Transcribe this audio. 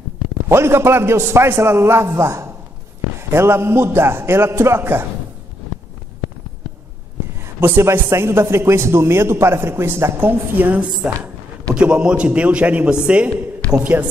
Olha o que a palavra de Deus faz, ela lava, ela muda, ela troca. Você vai saindo da frequência do medo para a frequência da confiança, porque o amor de Deus gera em você confiança.